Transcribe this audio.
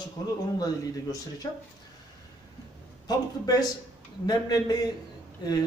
Konulur onunla ilgili de göstereceğim. Pamuklu bez nemlenmeyi